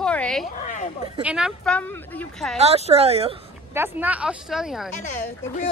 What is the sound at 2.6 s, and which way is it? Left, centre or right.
Speech, right.